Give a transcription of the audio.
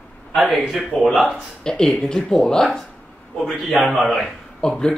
Er egentlig pålagt Er egentlig pålagt å bruke hjelm hver dag. Å bruke.